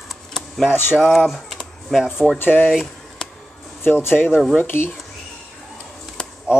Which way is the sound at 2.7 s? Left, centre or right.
Centre.